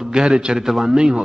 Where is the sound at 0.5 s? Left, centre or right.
Centre.